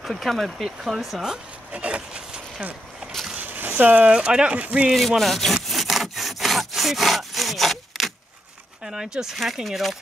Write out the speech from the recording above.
Could come a bit closer. So I don't really want to cut too far in, and I'm just hacking it off.